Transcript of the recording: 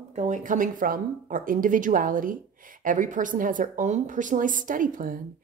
Coming from our individuality. Every person has their own personalized study plan.